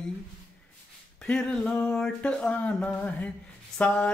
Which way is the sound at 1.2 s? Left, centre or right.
Centre.